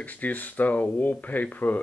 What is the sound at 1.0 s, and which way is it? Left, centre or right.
Speech, left.